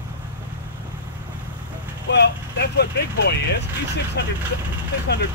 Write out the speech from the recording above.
Well, that's what Big Boy is. He's 600.